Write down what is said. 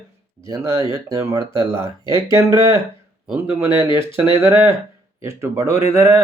ಜನ ಯೋಚನೆ ಮಾಡ್ತಾಯಿಲ್ಲ. ಏಕೆಂದರೆ ಒಂದು ಮನೆಯಲ್ಲಿ ಎಷ್ಟು ಜನ ಇದ್ದಾರೆ, ಎಷ್ಟು ಬಡವರಿದ್ದಾರೆ.